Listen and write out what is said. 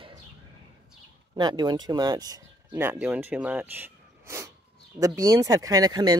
Not doing too much. Not doing too much. The beans have kind of come in.